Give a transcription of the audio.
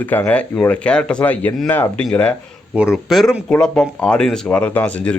இருக்காங்க, இவங்களோட கேரக்டர்ஸ்லாம் என்ன அப்படிங்கிற ஒரு பெரும் குழப்பம் ஆடியன்ஸ்க்கு வரதான் செஞ்சிருக்கு.